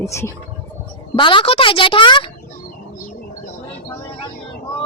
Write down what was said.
বাবা কোথায় জ্যাঠা?